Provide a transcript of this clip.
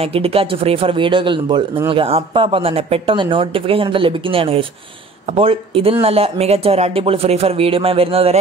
കിടുക്കാച്ച് free fire വീഡിയോകൾ ഇടുമ്പോൾ നിങ്ങൾക്ക് അപ്പം തന്നെ പെട്ടെന്ന് നോട്ടിഫിക്കേഷൻ ആയിട്ട് ലഭിക്കുന്നതാണ് ഗൈസ്. അപ്പോൾ ഇതിൽ നല്ല മികച്ച ഒരു അടിപൊളി ഫ്രീ ഫയർ വീഡിയോയുമായി വരുന്നത് വരെ.